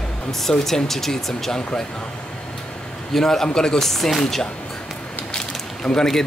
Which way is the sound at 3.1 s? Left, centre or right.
Centre.